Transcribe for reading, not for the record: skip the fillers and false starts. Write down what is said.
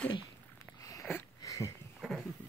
Okay.